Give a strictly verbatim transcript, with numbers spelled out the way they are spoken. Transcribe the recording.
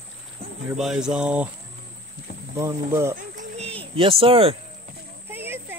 Everybody's all bundled up. Yes, sir.